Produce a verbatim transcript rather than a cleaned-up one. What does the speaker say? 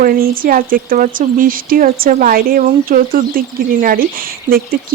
করে নিয়েছি। আর দেখতে পাচ্ছ বৃষ্টি হচ্ছে বাইরে এবং চতুর্দিক গ্রিনারি, দেখতে কি।